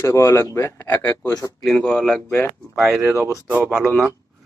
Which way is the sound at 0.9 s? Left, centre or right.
Left.